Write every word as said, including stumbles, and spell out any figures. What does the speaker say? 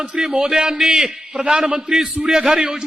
मंत्री महोदयांनी प्रधानमंत्री सूर्यघर योजना.